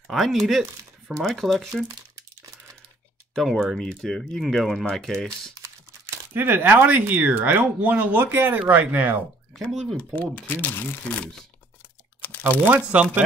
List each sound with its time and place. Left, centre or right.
0.1 s speech: centre
3.3 s speech: centre
5.5 s typing: right
6.3 s speech: right
9.7 s speech: centre
9.9 s speech: left
12.4 s speech: right